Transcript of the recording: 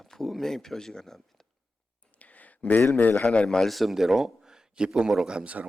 분명히 표시가 납니다. 매일매일 하나님 말씀대로 기쁨으로 감사로.